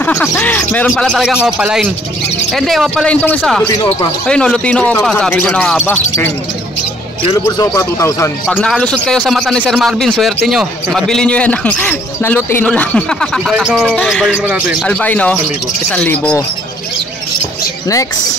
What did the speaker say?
Meron pala talagang opaline. Eh, hindi, opaline tong isa. Lutino Opa. Ayun, oh, Lutino Opa. Sabi ko na nga ba. 10. Yellow Bulls Opa, 2,000. Pag nakalusot kayo sa mata ni Sir Marvin, swerte nyo. Mabili nyo yan ng Lutino lang. Albino, albino naman natin. Albino, 1,000. 1,000. Next.